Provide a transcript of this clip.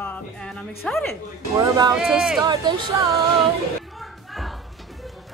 And I'm excited. We're about to start the show.